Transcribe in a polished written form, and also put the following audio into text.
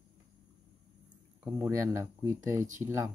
Có model là QT95.